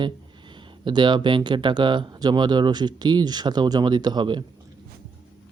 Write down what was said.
দেওয়া ব্যাংকের টাকা জমা দেওয়ার রসিদটি সাথেও জমা দিতে হবে।